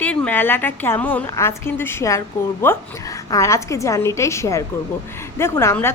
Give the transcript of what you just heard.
মেলাটা কেমন আজ কিন্তু শেয়ার করব, আর আজকে জার্নিটাই শেয়ার করব। দেখুন, আমরা